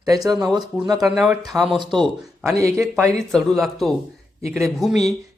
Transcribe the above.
त्याचं नवस पूर्ण करण्यावर ठाम असतो आणि एक एक पायरी चढू लागतो. इकडे भूमी.